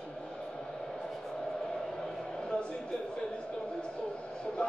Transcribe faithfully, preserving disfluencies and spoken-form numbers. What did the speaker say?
Das Inter verliert und ist so.